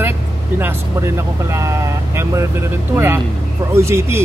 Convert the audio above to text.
Pinasok mo rin ako kala Emer Buenaventura for OJT.